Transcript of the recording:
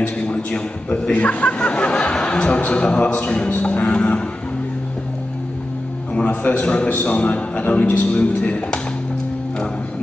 Makes me want to jump, but being tugs at the heartstrings. And when I first wrote this song, I'd only just moved here.